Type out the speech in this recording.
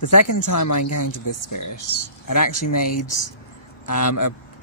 The second time I encountered this spirit, I'd actually made a